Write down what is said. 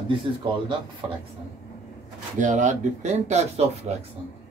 This is called the fraction. There are different types of fraction.